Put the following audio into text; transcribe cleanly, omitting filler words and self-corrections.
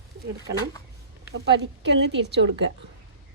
എടുക്കണം. അപ്പോൾ പതുക്കെ ഒന്ന് തിരിച്ചു കൊടുക്കുക.